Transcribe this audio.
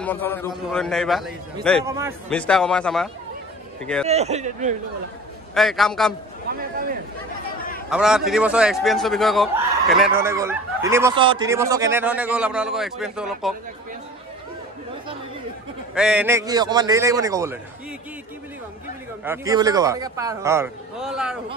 মন চনত দুখ নাহিবা দেই। মিষ্টাৰ কমাৰ্চ আমাৰ ঠিকে। এই কাম কাম আপোনাৰ 3 বছৰ এক্সপিৰিয়েঞ্চৰ বিষয়ে কওক, কেনেধৰণে গ'ল 3 বছৰ? 3 বছৰ কেনেধৰণে গ'ল আপোনালোকৰ এক্সপিৰিয়েঞ্চটো অলপ কওক। এই এনেই কি অকণমান দেৰি লাগিব নি ক'বলৈ? কি বুলি ক'বা? হয়।